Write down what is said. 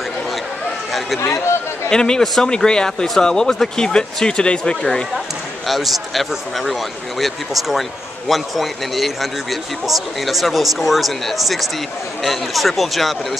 And really had a good meet. In a meet with so many great athletes, what was the key to today's victory? It was just effort from everyone. You know, we had people scoring 1 point in the 800. We had people, several scores in the 60 and the triple jump, and it was.